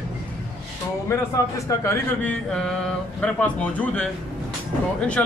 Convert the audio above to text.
तो मेरे साथ इसका कारीगर भी मेरे पास मौजूद है। तो इंशाअल्लाह।